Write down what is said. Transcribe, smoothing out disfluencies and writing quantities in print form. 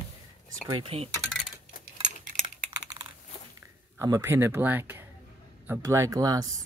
Spray paint. I'm gonna paint it black, a black gloss.